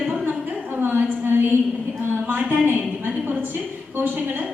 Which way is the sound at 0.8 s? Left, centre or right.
Right.